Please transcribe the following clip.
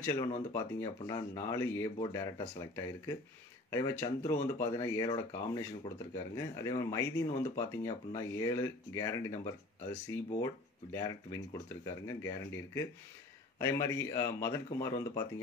செல்வன் வந்து பார்த்தீங்க அப்படின்னா 4 ஏ போர்டு டேரெக்டாக செலக்ட் ஆகிருக்கு. அதே மாதிரி சந்துரு வந்து பார்த்தீங்கன்னா 7ஓட காம்பினேஷன் கொடுத்துருக்காருங்க. அதே மாதிரி மைதீன் வந்து பார்த்தீங்க அப்படின்னா 7 கேரண்டி நம்பர், அது C board direct win கொடுத்துருக்காருங்க, guarantee இருக்குது. அதே மாதிரி மதன்குமார் வந்து பார்த்தீங்க.